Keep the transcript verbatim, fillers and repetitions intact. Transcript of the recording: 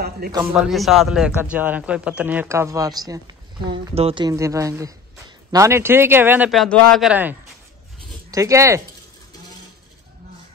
कंबल भी साथ लेकर जा रहे हैं, कोई पता नहीं है कब वापसी है, दो तीन दिन रहेंगे। नानी ठीक है, वेंदे पे दुआ कराएं, ठीक है।